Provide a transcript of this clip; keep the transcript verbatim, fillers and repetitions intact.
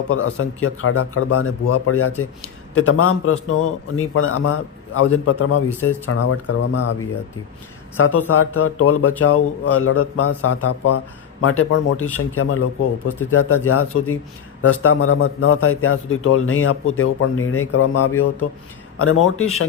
પર અસંખ્ય ખાડા, ખડબા અને ભૂવા પડ્યા છે. તે તમામ પ્રશ્નોની પણ આમાં આવેદનપત્રમાં વિશેષ છણાવટ કરવામાં આવી હતી. સાથોસાથ ટોલ બચાવ અ, લડતમાં સાથ આપવા માટે પણ મોટી સંખ્યામાં લોકો ઉપસ્થિત હતા. જ્યાં સુધી રસ્તા મરામત ન થાય ત્યાં સુધી ટોલ નહીં આપવું તેવો પણ નિર્ણય કરવામાં આવ્યો હતો અને મોટી સંખ્યા.